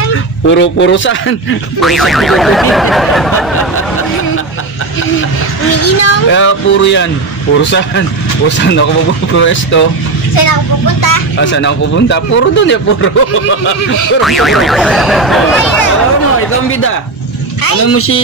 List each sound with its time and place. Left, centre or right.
0.5 s speech: centre
1.8 s speech: centre
5.7 s speech: left
8.5 s speech: centre
11.0 s speech: left
11.5 s speech: centre
14.2 s speech: centre
17.8 s speech: left